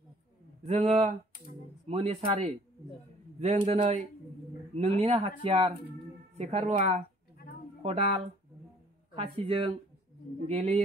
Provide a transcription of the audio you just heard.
जोङो मनिसारि, जों दिनै नोंनिनो हाथियार सेखा रुवा खदाल खासिजों गेलेयो।